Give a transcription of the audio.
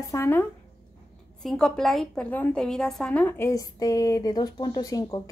Sana, 5 Play, perdón, de Vida Sana, de 2.5.